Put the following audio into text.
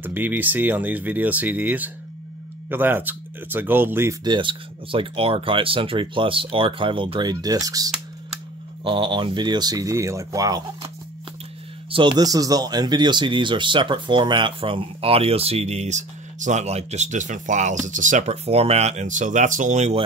The BBC on these video CDs. Look at that. It's a gold leaf disc. It's like archive, Century Plus archival grade discs on video CD. Like, wow. So this is and video CDs are separate format from audio CDs. It's not like just different files. It's a separate format. And so that's the only way.